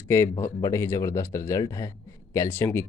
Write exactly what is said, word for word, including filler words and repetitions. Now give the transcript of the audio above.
के बड़े ही ज़बरदस्त रिजल्ट हैं। कैल्शियम की।